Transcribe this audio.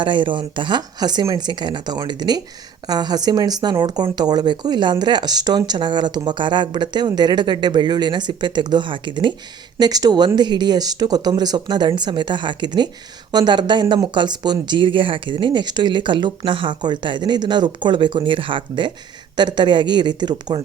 ಖಾರ ಇರುವಂತಹ ಹಸಿಮೆಣಸಿನ್ಕಾಯಿನ ತೊಗೊಂಡಿದ್ದೀನಿ. ಹಸಿಮೆಣಸನ್ನ ನೋಡ್ಕೊಂಡು ತೊಗೊಳ್ಬೇಕು, ಇಲ್ಲಾಂದರೆ ಅಷ್ಟೊಂದು ಚೆನ್ನಾಗಲ್ಲ, ತುಂಬ ಖಾರ ಆಗಿಬಿಡುತ್ತೆ. ಒಂದೆರಡು ಗಡ್ಡೆ ಬೆಳ್ಳುಳ್ಳಿನ ಸಿಪ್ಪೆ ತೆಗೆದು ಹಾಕಿದ್ದೀನಿ. ನೆಕ್ಸ್ಟು ಒಂದು ಹಿಡಿಯಷ್ಟು ಕೊತ್ತಂಬರಿ ಸೊಪ್ಪನ್ನ ದಂಡು ಸಮೇತ ಹಾಕಿದ್ದೀನಿ. ಒಂದು ಅರ್ಧದಿಂದ ಮುಕ್ಕಾಲು ಸ್ಪೂನ್ ಜೀರಿಗೆ ಹಾಕಿದ್ದೀನಿ. ನೆಕ್ಸ್ಟು ಇಲ್ಲಿ ಕಲ್ಲುಪ್ಪನ್ನ ಹಾಕ್ಕೊಳ್ತಾ ಇದ್ದೀನಿ. ಇದನ್ನು ರುಬ್ಕೊಳ್ಬೇಕು, ನೀರು ಹಾಕದೆ ತರಿತರಿಯಾಗಿ ಈ ರೀತಿ ರುಬ್ಕೊಂಡ್ರೆ.